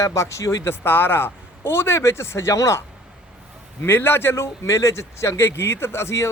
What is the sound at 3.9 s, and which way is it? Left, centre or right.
Speech, left.